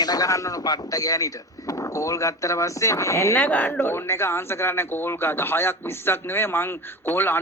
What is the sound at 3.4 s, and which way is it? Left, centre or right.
Speech, centre.